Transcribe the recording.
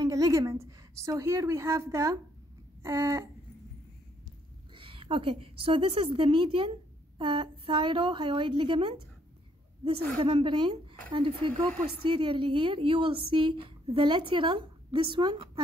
Ligament. So here we have the okay, so this is the median thyrohyoid ligament. This is the membrane, and if we go posteriorly here, you will see the lateral, this one.